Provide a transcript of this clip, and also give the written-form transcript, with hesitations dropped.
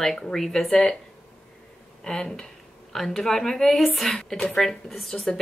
Like revisit and undivide my face. A different, this is just a